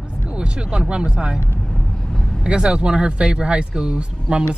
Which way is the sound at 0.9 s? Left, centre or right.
Right.